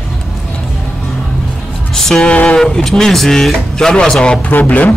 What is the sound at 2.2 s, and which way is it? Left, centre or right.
Speech, left.